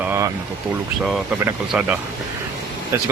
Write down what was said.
Natutulog sa tabi ng kalsada. Let's go.